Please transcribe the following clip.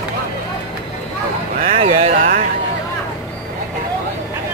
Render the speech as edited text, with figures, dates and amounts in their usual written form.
Má ghê ta.